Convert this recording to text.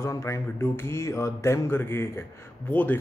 Prime video की them करके एक है, वो देख।